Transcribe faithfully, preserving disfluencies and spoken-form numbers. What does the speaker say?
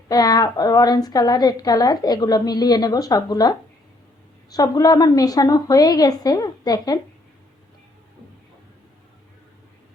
Orange colour, red colour, এগুলো মিলিয়ে নেব সবগুলো। সবগুলো আমার মেশানো হয়ে গেছে, দেখেন।